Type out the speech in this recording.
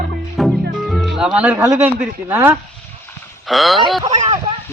লামানের খালি প্রেম প্রীতি না।